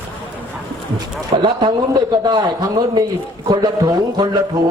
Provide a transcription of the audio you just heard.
ไปรับทางนู้นด้วยก็ได้ ทางนู้นมีอีกคนละถุงคนละถุง